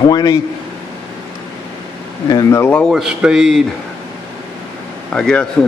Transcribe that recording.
20, and the lowest speed, I guess,